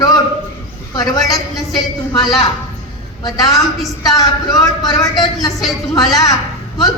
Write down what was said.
अक्रोड परवडत नसेल तुम्हाला, बदाम, पिस्ता, अक्रोड परवडत नसेल तुम्हाला, मग.